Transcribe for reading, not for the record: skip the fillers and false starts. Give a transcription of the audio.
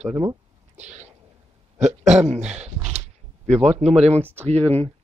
Warte mal. Wir wollten nur mal demonstrieren,